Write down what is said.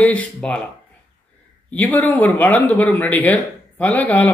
பாலா இவரும் ஒரு வளர்ந்து வரும் நடிகர். பல கால.